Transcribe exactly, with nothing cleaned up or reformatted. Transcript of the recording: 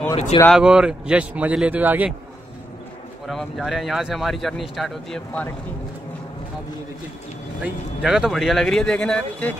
और चिराग और यश मजे लेते हुए आगे, और हम हम जा रहे हैं। यहाँ से हमारी जर्नी स्टार्ट होती है पार्क की। अब ये देखिए भाई, जगह तो बढ़िया लग रही है देखने में पीछे।